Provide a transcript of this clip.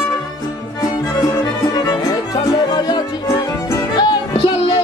Échale, mariachi, échale.